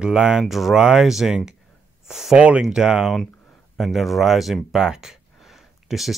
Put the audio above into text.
Land rising, falling down, and then rising back. This is